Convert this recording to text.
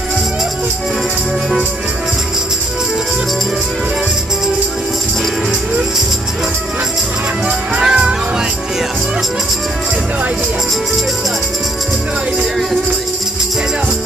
I have no idea. I have no idea. Her son. I have no idea. Seriously. I know.